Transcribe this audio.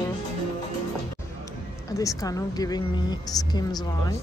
This kind of giving me Skims vibe.